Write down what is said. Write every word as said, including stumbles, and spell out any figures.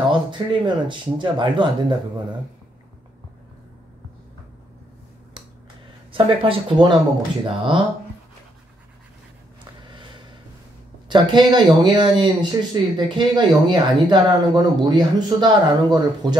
나와서 틀리면은 진짜 말도 안 된다, 그거는. 삼백팔십구 번 한번 봅시다. 자, K가 영이 아닌 실수일 때 K가 영이 아니다라는 거는 무리 함수다라는 거를 보자.